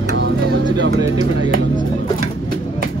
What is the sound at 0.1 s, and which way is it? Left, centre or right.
Music, right.